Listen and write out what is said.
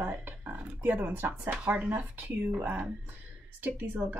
But the other one's not set hard enough to stick these little